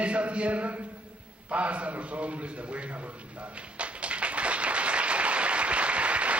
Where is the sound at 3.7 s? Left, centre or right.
Right.